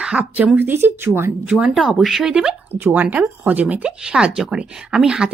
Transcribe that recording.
Half চামচ দিয়েছি জোয়ান। জোয়ানটা অবশ্যই দেবেন, জোয়ানটা হজমেতে সাহায্য করে। আমি হাতে